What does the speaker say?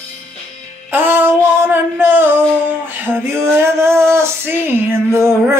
I wanna know, have you ever seen the